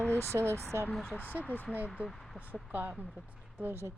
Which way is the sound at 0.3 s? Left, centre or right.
Right.